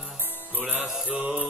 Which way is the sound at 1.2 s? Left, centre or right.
Right.